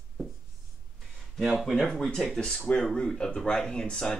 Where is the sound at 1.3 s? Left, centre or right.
Centre.